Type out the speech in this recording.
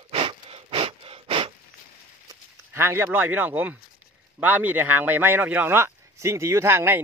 ห่างเรียบร้อยพี่น้องผม บ่าวมีได้ห่างใบไม้เนาะพี่น้องเนาะ สิ่งที่อยู่ทางใน